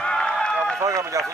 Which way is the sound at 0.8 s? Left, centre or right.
Right.